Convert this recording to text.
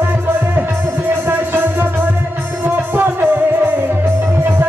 করে নিয়ে যায় সঙ্গ করে গোপনে। নিয়ে যায়।